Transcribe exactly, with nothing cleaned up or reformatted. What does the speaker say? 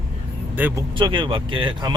내 목적에 맞게.